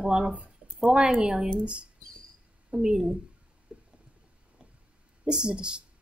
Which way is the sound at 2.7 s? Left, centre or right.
Centre.